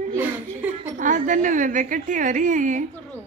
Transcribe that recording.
आज दोनों बेबे इकट्ठी हो रही है ये।